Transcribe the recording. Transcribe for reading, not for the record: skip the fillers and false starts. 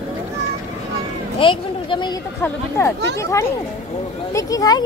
एक मिनट रुक जा, मैं ये तो खा लूँ बेटा। टिक्की खानी है? टिक्की खाएगी?